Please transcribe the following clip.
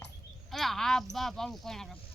અરે હા બાપ, આવું કોઈ ના.